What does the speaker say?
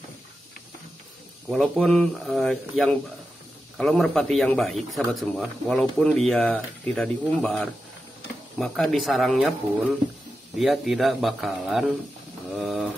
Walaupun kalau merpati yang baik sahabat semua, walaupun dia tidak diumbar, maka di sarangnya pun dia tidak bakalan.